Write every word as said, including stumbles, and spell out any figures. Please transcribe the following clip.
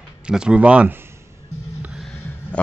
Let's move on.